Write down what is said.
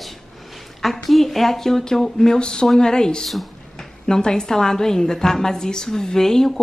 Aqui é aquilo que meu sonho era isso. Não tá instalado ainda, tá? Mas isso veio.